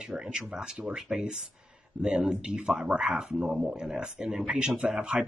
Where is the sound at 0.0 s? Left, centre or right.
Right.